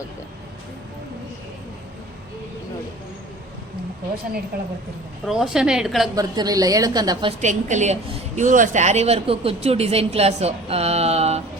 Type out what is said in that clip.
ನೋಡಿ. ಕ್ರೋಶನ ಇಟ್ಕೊಳಕ್ ಬರ್ತಿರ್ಲಿಲ್ಲ. ರೋಷನೇ ಹಿಡ್ಕೊಳಕ್ ಬರ್ತಿರ್ಲಿಲ್ಲ. ಹೇಳಕ್ಕಂದ ಫಸ್ಟ್ ಹೆಂಗ್ ಕಲಿಯ. ಇವರು ಅಷ್ಟೇ, ಆರಿ ವರ್ಕು, ಕುಚ್ಚು ಡಿಸೈನ್ ಕ್ಲಾಸು.